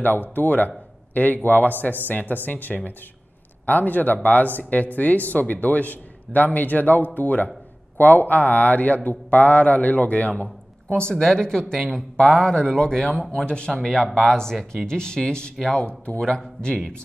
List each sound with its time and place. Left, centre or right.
0.0 s a man's voice: left; by 17.0 s centre